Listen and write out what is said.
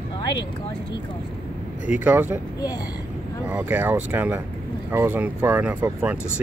Oh, I didn't cause it, he caused it. He caused it? Yeah. Okay, I wasn't far enough up front to see.